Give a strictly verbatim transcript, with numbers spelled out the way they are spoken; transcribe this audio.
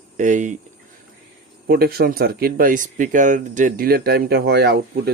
এই protection circuit বা speaker যে ডিলে টাইমটা হয় আউটপুটে।